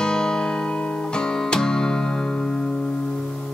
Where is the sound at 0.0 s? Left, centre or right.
Centre.